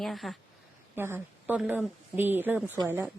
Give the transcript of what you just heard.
เนี่ยค่ะ เนี่ยค่ะ ต้นเริ่มดีเริ่มสวยแล้ว